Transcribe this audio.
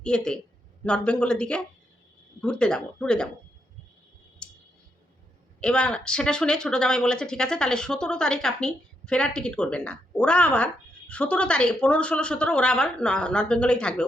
ইয়েতে নর্থ বেঙ্গলের দিকে ঘুরতে যাব, ট্যুরে যাব। এবার সেটা শুনে ছোটো জামাই বলেছে ঠিক আছে, তাহলে 17 তারিখ আপনি ফেরার টিকিট করবেন না। ওরা আবার 17 তারিখ, 15, 16, 17 ওরা আবার নর্থ বেঙ্গলেই থাকবে।